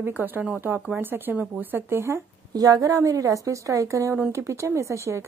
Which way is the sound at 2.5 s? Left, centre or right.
Right.